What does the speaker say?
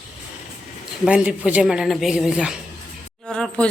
ಬನ್ನಿರಿ, ಪೂಜೆ ಮಾಡೋಣ ಬೇಗ ಬೇಗ. ಪೂಜೆ.